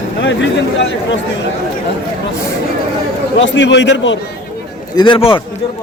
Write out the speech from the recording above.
Cross নিব ঈদের পর। ঈদের পর।